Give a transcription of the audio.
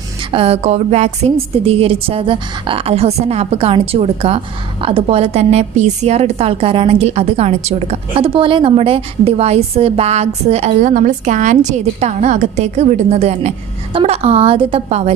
Covid vaccine സ്ഥിരീകരിച്ചത് Alhosn app കാണിച്ചു കൊടുക്കുക. അതുപോലെ തന്നെ PCR എടുത്ത ആൾക്കാരാണെങ്കിൽ അത് കാണിച്ചു കൊടുക്കുക. അതുപോലെ നമ്മുടെ ഡിവൈസ്, ബാഗ്സ് എല്ലാം നമ്മൾ സ്കാൻ ചെയ്തിട്ടാണ് അകത്തേക്ക് വിടുന്നത് തന്നെ. നമ്മുടെ ആദ്യത്തെ.